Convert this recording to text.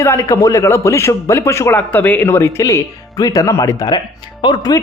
ಸಾಂವಿಧಾನಿಕ ಮೌಲ್ಯಗಳ ಬಲಿಪಶುಗಳಾಗ್ತವೆ ಎನ್ನುವ ರೀತಿಯಲ್ಲಿ ಟ್ವೀಟ್ ಅನ್ನ ಮಾಡಿದ್ದಾರೆ. ಅವರು ಟ್ವೀಟ್.